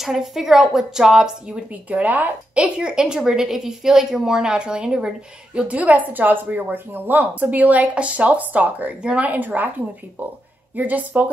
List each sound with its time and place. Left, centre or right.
0.0 s a woman's voice: centre
1.7 s speech: right
2.5 s a woman's voice: centre
5.7 s speech: right
10.8 s speech: right